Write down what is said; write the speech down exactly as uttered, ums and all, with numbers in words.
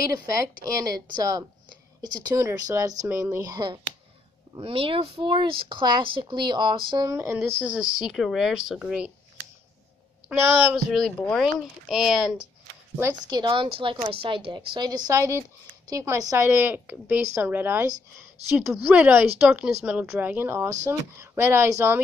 Effect, and it's um, it's a tuner, so that's mainly. Mirror four is classically awesome, and this is a secret rare, so great. Now that was really boring, and let's get on to like my side deck. So I decided to take my side deck based on Red Eyes. So you have the Red Eyes Darkness Metal Dragon, awesome. Red Eyes Zombie.